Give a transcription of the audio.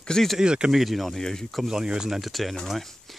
Because he's a comedian on here. He comes on here as an entertainer, right?